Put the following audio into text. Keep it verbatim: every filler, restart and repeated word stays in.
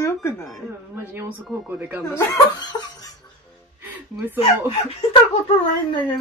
強くない？うん、マジ四足歩行でガンダしてた。無双。見たことないんだけど。